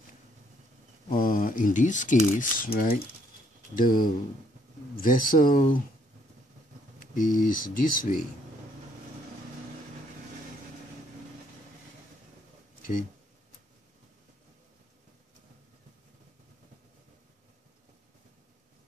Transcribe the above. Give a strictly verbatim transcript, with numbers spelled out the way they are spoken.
Uh, in this case, right, the vessel is this way. Okay.